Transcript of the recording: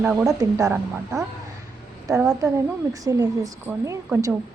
కూడా తింటారనమాట. తర్వాత నేను మిక్సీలో వేసేసుకొని కొంచెం.